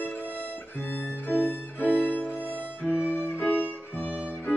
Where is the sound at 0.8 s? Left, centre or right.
Left.